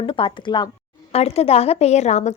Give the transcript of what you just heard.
பார்த்துக்கலாம். அடுத்ததாக பெயர்.